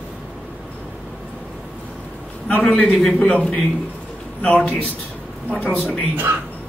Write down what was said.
Not only the people of the Northeast, but also the